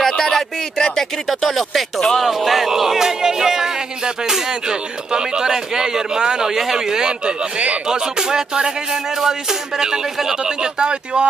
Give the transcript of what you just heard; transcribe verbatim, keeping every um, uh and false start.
Tratar al beat, traete escrito todos los textos. Todos los textos. Yo soy ex independiente. Pa' mí tú eres gay, hermano, y es evidente. Por supuesto, eres gay de enero a diciembre, eres tan gay que el doctor te inyectaba y te ibas a